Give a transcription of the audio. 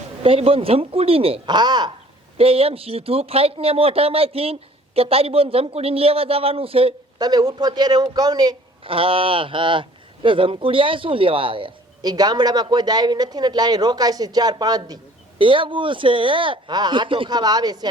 તારી બોન ઝમકુડીને? હા. તે એમ સીધું ફાઈટ ને મોઢામાંથી કે તારી બોન ઝમકુડીને લેવા જવાનું છે. તમે ઉઠો ત્યારે હું કહું ને. હા હા, તે ઝમકુડી આ શું લેવા આવે? એ ગામડામાં કોઈ દાવી નથી ને એટલે અહીં રોકાય છે 4-5 દી. એવું છે હે? હા, આટો ખાવા આવે છે.